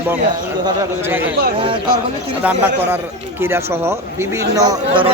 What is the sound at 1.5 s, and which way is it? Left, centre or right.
Speech, right.